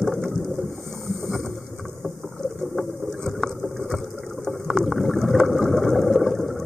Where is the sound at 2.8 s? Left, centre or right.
Centre.